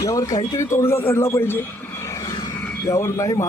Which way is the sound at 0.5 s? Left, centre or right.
Left.